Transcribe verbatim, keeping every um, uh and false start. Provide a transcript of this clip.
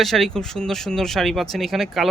শাড়ি, খুব সুন্দর সুন্দর শাড়ি পাচ্ছেন এখানে। কালো।